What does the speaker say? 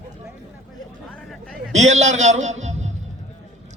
BLR గారు.